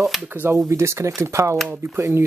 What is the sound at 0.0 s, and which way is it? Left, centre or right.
Speech, centre.